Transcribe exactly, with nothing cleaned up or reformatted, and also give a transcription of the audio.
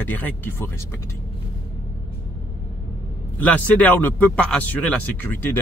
A des règles qu'il faut respecter. La CEDEAO ne peut pas assurer la sécurité.